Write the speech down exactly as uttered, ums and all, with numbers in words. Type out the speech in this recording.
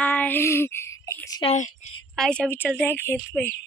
Guys अभी चलते हैं खेत पे।